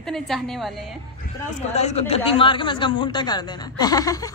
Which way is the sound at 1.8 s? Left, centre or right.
Left.